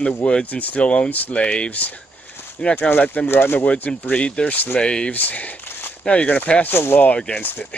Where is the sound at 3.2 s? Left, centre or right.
Left.